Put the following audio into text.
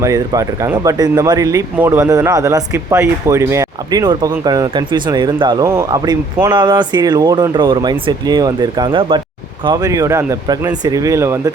மாதிரி எதிர்பார்த்துருக்காங்க. பட் இந்த மாதிரி லீப் மோடு வந்ததுன்னா அதெல்லாம் ஸ்கிப் ஆகி போயிடுமே அப்படின்னு ஒரு பக்கம் கன்ஃபியூஷன் இருந்தாலும், அப்படி போனால் தான் சீரியல் ஓடுன்ற ஒரு மைண்ட் செட்லேயும் வந்து இருக்காங்க. பட் காவேரியோட அந்த ப்ரெக்னன்சி ரிவ்யூவில் வந்து.